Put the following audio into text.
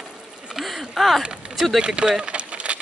А, чудо какое.